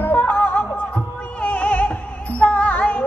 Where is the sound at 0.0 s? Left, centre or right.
Left.